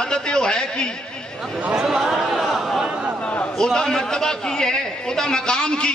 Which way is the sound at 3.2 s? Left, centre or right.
Left.